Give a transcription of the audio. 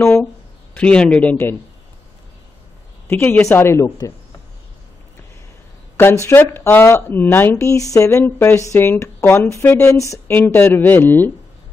No 310। ठीक है, ये सारे लोग थे। Construct a 97% confidence interval।